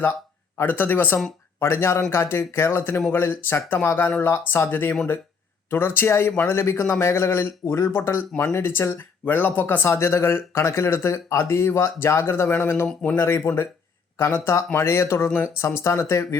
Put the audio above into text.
അടുത്ത ദിവസം പടിഞ്ഞാറൻ കാറ്റ് കേരളത്തിന് മുകളിൽ ശക്തമാകാനുള്ള സാധ്യതയുമുണ്ട്. തുടർച്ചയായി മഴ ലഭിക്കുന്ന മേഖലകളിൽ ഉരുൾപൊട്ടൽ, മണ്ണിടിച്ചിൽ, വെള്ളപ്പൊക്ക സാധ്യതകൾ കണക്കിലെടുത്ത് അതീവ ജാഗ്രത വേണമെന്നും മുന്നറിയിപ്പുണ്ട്. കനത്ത മഴയെ തുടർന്ന് സംസ്ഥാനത്തെ